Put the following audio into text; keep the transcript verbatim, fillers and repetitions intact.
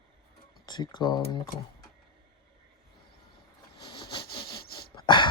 Цікавенько.